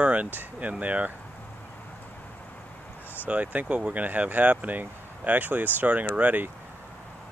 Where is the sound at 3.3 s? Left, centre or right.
Right.